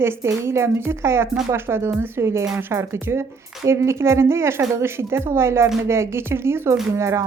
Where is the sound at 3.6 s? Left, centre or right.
Right.